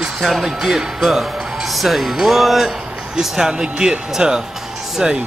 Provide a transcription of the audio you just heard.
It's time to get buff. Say what? It's time to get tough. Say